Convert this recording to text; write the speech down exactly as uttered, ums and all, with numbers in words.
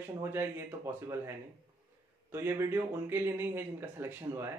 हो जाए ये तो पॉसिबल है नहीं। तो ये वीडियो उनके लिए नहीं है जिनका सिलेक्शन हुआ है।